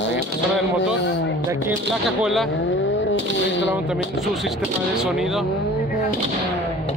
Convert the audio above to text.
Ahí en la zona del motor. Y aquí en la cajuela le instalaron también su sistema de sonido.